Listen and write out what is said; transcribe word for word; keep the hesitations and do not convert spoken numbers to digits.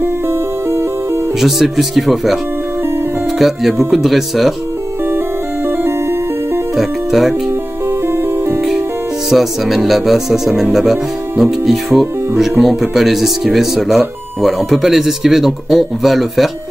Je sais plus ce qu'il faut faire. En tout cas, il y a beaucoup de dresseurs. Tac, tac. Donc, ça, ça mène là-bas, ça, ça mène là-bas. Donc, il faut... Logiquement, on peut pas les esquiver, ceux-là. Voilà, on peut pas les esquiver, donc on va le faire.